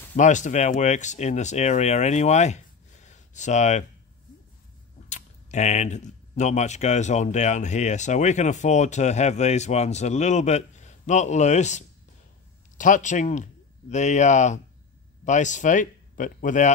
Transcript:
Most of our work's in this area anyway, so, and not much goes on down here. So we can afford to have these ones a little bit, not loose, touching the base feet, but